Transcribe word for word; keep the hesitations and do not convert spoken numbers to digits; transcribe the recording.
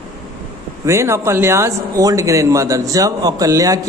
When Okalya's old grandmother, जब औकल्या की।